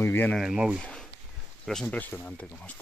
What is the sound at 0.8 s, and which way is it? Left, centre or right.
Speech, centre.